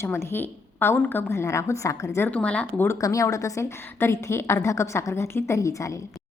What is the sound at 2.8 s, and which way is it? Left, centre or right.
Speech, left.